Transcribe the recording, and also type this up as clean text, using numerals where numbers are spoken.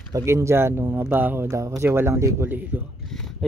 Pag Indiano, mabaho daw kasi walang ligo-ligo.